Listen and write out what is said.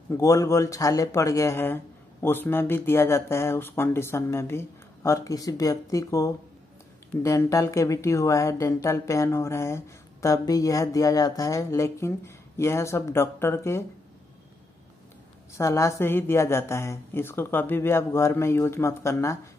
गोल गोल छाले पड़ गए हैं उसमें भी दिया जाता है, उस कंडीशन में भी। और किसी व्यक्ति को डेंटल कैविटी हुआ है, डेंटल पेन हो रहा है, तब भी यह दिया जाता है। लेकिन यह सब डॉक्टर के सलाह से ही दिया जाता है। इसको कभी भी आप घर में यूज मत करना।